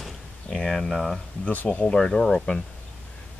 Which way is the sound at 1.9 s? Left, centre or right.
Centre.